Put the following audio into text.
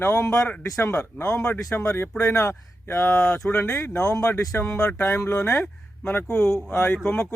November December ఎప్పుడైనా చూడండి, November December టైంలోనే మనకు ఈ